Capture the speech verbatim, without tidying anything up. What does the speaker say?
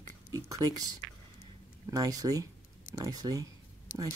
It clicks nicely, nicely, nicely.